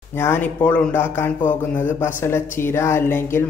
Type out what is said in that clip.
ഞാനിപ്പോൾ ഉണ്ടാക്കാൻ പോകുന്നത് ബസളച്ചീര അല്ലെങ്കിൽ